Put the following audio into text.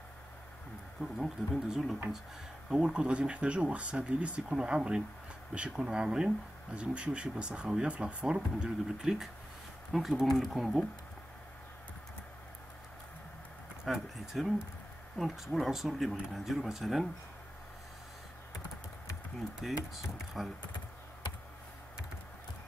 D'accord، donc دابا ندوزو le code. أول كود غادي نحتاجو هو خص هاد les listes يكونوا عامرين. باش يكونوا عامرين غادي نمشيو لشي بلاصة خاوية في la forme ونديرو double clic ونطلبو من ال combo add item ونكتبو العنصر اللي بغينا. نديرو مثلا unité centrale.